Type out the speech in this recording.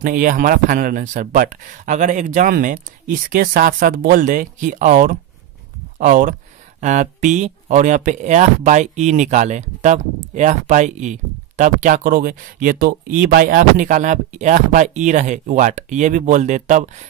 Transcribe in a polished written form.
ये हमारा final answer. But अगर एग्जाम में इसके साथ साथ बोल दे कि और P और यहाँ पे F by E निकाले, तब F by E, तब क्या करोगे, ये तो E by F निकालना है, अब F by E रहे वाट, ये भी बोल दे तब।